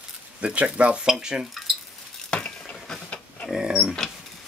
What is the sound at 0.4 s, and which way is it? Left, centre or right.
Speech, right.